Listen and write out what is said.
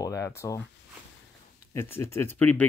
That so it's pretty big.